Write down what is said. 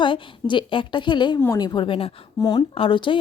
হয় যে একটা খেলে মনই ভরবে না, মন আরও চাই।